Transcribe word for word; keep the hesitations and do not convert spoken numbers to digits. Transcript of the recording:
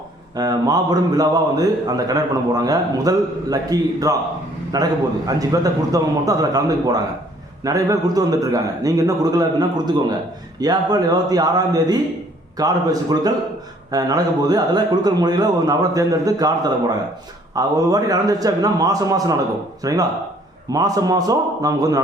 அஹ், மாபெரும் விழாவாக வந்து அந்த கண்டக்ட் பண்ண போகிறாங்க. முதல் லக்கி ட்ரா நடக்க போகுது. அஞ்சு பேர்த்த கொடுத்தவங்க மட்டும் அதில் கலந்துக்க போகிறாங்க. நிறைய பேர் கொடுத்து வந்துட்டு இருக்காங்க. நீங்கள் இன்னும் கொடுக்கல அப்படின்னா கொடுத்துக்கோங்க. ஏப்ரல் இருபத்தி ஆறாம் தேதி கார் பரிசு குலுக்கல் அஹ், நடக்க போகுது. அதில் குலுக்கல் முறையில் ஒரு நபரை தேர்ந்தெடுத்து கார் தர போகிறாங்க. ஒரு வாட்டி நடந்துருச்சு அப்படின்னா மாதம் மாதம் நடக்கும், சரிங்களா? மாதம் மாதம் நமக்கு வந்து.